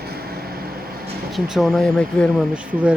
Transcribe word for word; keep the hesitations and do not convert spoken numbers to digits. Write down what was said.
Kimse ona yemek vermemiş, su vermemiş.